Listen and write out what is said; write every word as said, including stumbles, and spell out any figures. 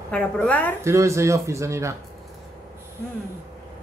Para probar. תראו איזה יופי זה נראה. Mm.